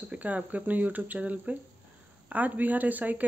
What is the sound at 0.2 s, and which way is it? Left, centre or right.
Speech, right.